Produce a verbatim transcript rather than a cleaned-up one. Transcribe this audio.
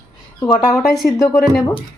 গোটা গোটাই সিদ্ধ করে নেব।